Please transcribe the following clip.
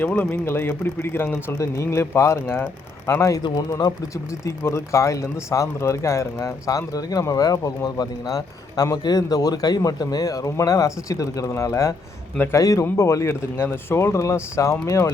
எவ்வளோ மீன்களை எப்படி பிடிக்கிறாங்கன்னு சொல்லிட்டு நீங்களே பாருங்கள். ஆனால் இது ஒன்று ஒன்றா பிடிச்சி பிடிச்சி தூக்கி போகிறது காலையிலேருந்து சாயந்தரம் வரைக்கும் ஆயிருங்க. சாயந்தரம் வரைக்கும் நம்ம வேலை பார்க்கும்போது பார்த்தீங்கன்னா நமக்கு இந்த ஒரு கை மட்டுமே ரொம்ப நேரம் அசைச்சிட்டு இருக்கிறதுனால இந்த கை ரொம்ப வலி எடுத்துக்குங்க. இந்த ஷோல்டர்லாம் செம்மையாக வலி.